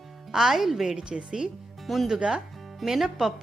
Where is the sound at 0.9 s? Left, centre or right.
Centre.